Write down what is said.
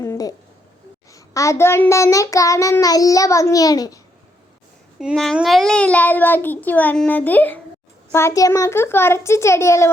ഉണ്ട്. അതുകൊണ്ട് തന്നെ കാണാൻ നല്ല ഭംഗിയാണ്. ഞങ്ങൾ ലാൽബാഗിക്ക് വന്നത് ഫാത്തിയമ്മക്ക് കുറച്ച് ചെടികൾ.